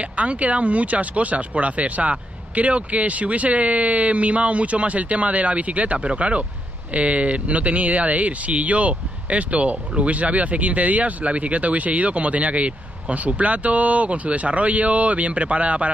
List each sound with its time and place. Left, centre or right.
0.0 s speech: right